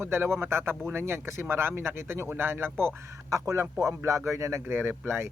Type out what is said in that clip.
Dalawa matatabunan yan kasi marami, nakita nyo, unahan lang po. Ako lang po ang vlogger na nagre-reply.